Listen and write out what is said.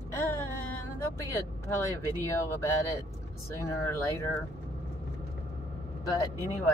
And there'll be probably a video about it sooner or later. But anyway,